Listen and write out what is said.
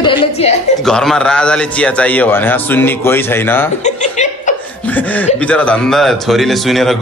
घरमा राजाले चिया चाहियो भने सुन्ने कोही छैन। बिचरा धन्दा छोरीले सुनेर।